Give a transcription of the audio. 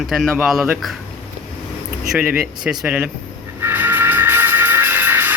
Antenle bağladık. Şöyle bir ses verelim.